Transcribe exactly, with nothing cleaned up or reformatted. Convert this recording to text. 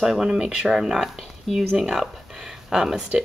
So I wanna make sure I'm not using up um, a stitch.